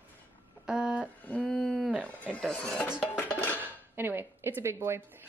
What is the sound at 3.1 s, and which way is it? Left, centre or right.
Music, left.